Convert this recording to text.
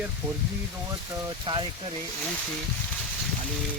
4G गवत 4 acre आहे, ऊस आहे आणि.